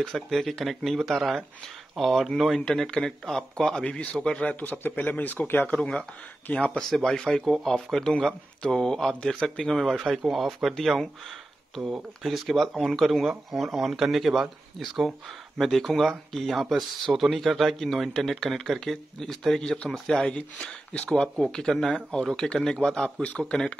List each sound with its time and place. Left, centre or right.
0.0 s speech: centre
2.6 s a man's voice: centre
4.5 s speech: left
5.7 s a man's voice: left
6.8 s speech: centre
12.4 s speech: centre